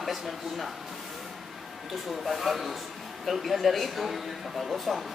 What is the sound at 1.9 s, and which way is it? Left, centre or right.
Speech, centre.